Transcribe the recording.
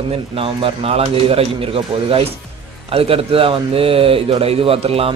November 4ஆம் தேதி வரைக்கும் இருக்க போகுது காய்ஸ். அதுக்கடுத்ததாக வந்து இதோட இது பார்த்துடலாம்.